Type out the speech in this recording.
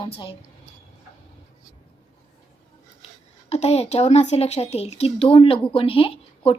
आहेत. आता याच्यावरून असे लक्षात येईल की दोन लघुकोन हे.